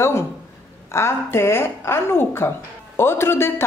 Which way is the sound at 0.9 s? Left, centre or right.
Left.